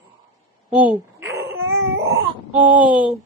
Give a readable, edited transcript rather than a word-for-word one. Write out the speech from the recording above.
Oh. Oh.